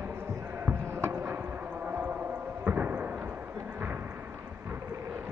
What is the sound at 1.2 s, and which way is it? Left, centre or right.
Clip-clop, right.